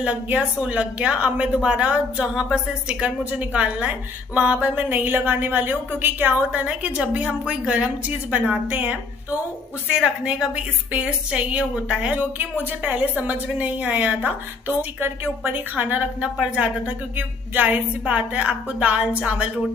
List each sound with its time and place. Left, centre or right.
0.0 s a woman's voice: right
4.8 s a woman's voice: right
6.6 s a woman's voice: centre
9.9 s a woman's voice: centre